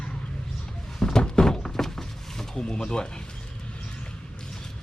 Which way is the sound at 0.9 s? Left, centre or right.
Centre.